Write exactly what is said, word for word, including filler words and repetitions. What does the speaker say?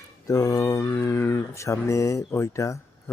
তো সামনে ওইটা।